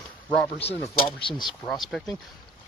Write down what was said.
Robertson of Robertson's Prospecting.